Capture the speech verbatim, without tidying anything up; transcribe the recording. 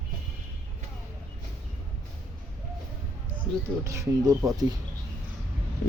এটা তো একটা সুন্দর পাতি।